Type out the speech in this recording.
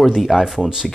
The iPhone 16.